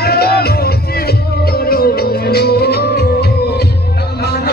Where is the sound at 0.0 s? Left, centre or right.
Left.